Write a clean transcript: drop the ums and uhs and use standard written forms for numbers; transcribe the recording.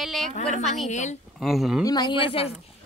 Él es huerfanito. Imagínese.